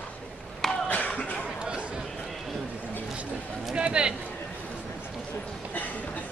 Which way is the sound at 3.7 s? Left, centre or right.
Right.